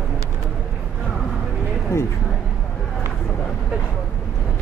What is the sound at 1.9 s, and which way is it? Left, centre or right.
Speech, left.